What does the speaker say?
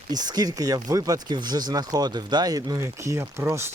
І скільки я випадків вже знаходив, да? І, ну, які я просто.